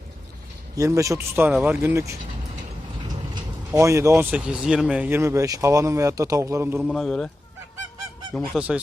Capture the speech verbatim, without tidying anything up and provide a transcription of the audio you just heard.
yirmi beş otuz tane var. Günlük on yedi, on sekiz, yirmi, yirmi beş havanın veyahut da tavukların durumuna göre yumurta sayısı.